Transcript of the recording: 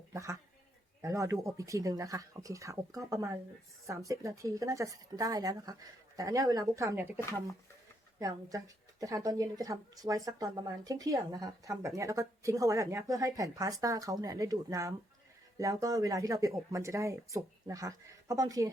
นะคะ เดี๋ยวรอดูอบอีกทีหนึ่งนะคะ โอเคค่ะ อบก็ประมาณ 30 นาทีก็น่าจะได้แล้วนะคะ แต่อันเนี้ยเวลาบุ๊กทำเนี่ยจะทำ อย่างจะทานตอนเย็นหรือจะทำไว้สักตอนประมาณเที่ยงๆนะคะทำแบบเนี้ยแล้วก็ทิ้งเขาไว้แบบเนี้ยเพื่อให้แผ่นพาสต้าเขาเนี่ยได้ดูดน้ำ แล้วก็เวลาที่เราไปอบมันจะได้สุกนะคะ เพราะบางที